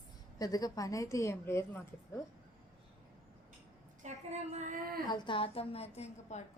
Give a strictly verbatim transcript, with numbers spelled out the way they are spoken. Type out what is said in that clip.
పెద్దగా పని అయితే ఏం లేదు మాకు ఇప్పుడు. వాళ్ళ తాతమ్మ అయితే ఇంకా పడుకో.